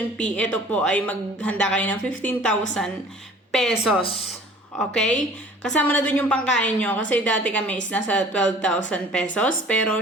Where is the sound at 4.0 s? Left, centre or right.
Left.